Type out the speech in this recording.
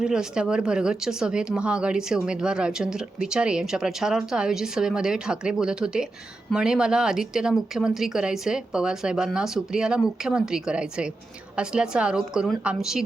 रस्त्यावर भरगच्च सभेत महाआघाडीचे उमेदवार राजेंद्र विचारे यांच्या प्रचारार्थ आयोजित सभेमध्ये ठाकरे बोलत होते. म्हणे, मला आदित्यला मुख्यमंत्री करायचंय, पवारसाहेबांना सुप्रियाला मुख्यमंत्री करायचंय असल्याचा आरोप करून आमची.